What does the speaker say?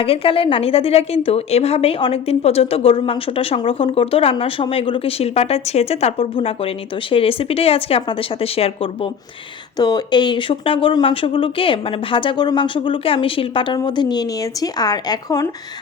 আগের কালের নানি দাদিরা কিন্তু এভাবেই অনেকদিন পর্যন্ত গরুর মাংসটা সংরক্ষণ করতো। রান্নার সময় এগুলোকে শিলপাটায় ছেঁচে তারপর ভুনা করে নিত। সেই রেসিপিটাই আজকে আপনাদের সাথে শেয়ার করব। তো এই শুকনা গরুর মাংসগুলোকে, মানে ভাজা গরুর মাংসগুলোকে আমি শিলপাটার মধ্যে নিয়ে নিয়েছি। আর এখন